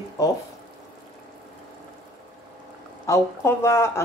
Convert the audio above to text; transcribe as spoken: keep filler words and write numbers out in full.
Off. I'll cover.